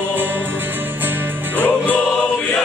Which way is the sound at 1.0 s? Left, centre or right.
Right.